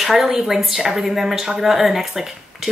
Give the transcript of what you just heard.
Try to leave links to everything that I'm going to talk about in the next like 2